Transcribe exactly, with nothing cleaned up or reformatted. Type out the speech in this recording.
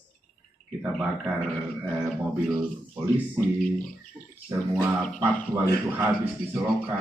Kita bakar eh, mobil polisi, semua patwal itu habis di selokan.